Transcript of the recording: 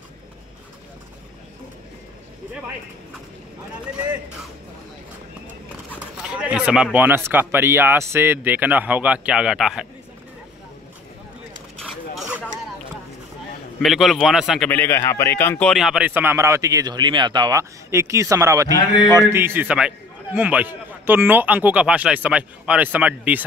इस समय बोनस का प्रयास से देखना होगा क्या घटा है। बिल्कुल बोनस अंक मिलेगा यहाँ पर एक अंक और यहाँ पर इस समय अमरावती की झोली में आता हुआ 21 अमरावती और 30 इस समय मुंबई। तो 9 अंकों का फासला इस समय और इस समय।